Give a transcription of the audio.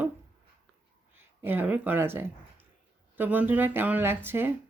এভাবে করা যায়। তো বন্ধুরা, কেমন লাগছে?